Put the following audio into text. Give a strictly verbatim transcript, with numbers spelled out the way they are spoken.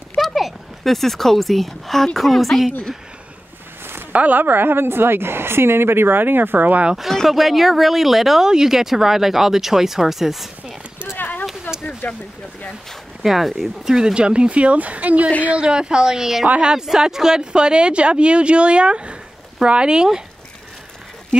Stop it. This is Cozy. Hi, Cozy. I love her. I haven't like seen anybody riding her for a while. But when you're really little, you get to ride like all the choice horses. Yeah. I hope we go through the jumping field again. Yeah, through the jumping field. And you and Julia are following again. I have such good footage of you, Julia, riding.